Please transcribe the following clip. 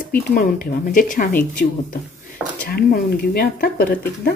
पीठ मळून ठेवा म्हणजे छान एकजीव होतं. छान मळून घेऊया आता परत एकदा.